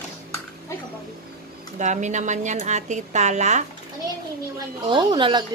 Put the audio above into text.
Ay, kababi. Dami naman yan, Ate Tala. Ano yung hiniwan niyo? Oh, nalaglag.